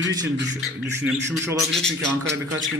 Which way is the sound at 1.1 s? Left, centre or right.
Centre.